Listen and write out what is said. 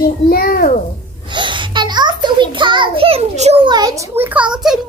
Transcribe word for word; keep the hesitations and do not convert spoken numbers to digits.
No. And also we called him George. We called him.